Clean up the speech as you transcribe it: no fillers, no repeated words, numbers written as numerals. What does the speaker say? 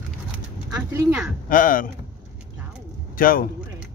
Aslinya? Heeh. Jauh. Jauh. Duren.